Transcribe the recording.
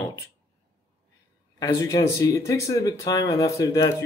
As you can see, it takes a little bit of time, and after that you